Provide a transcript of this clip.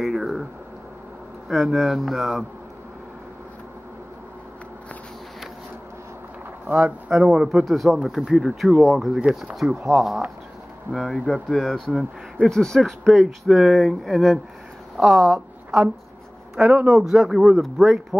And then I don't want to put this on the computer too long because it gets too hot. Now you got this, and then it's a 6-page thing, and then I don't know exactly where the break point.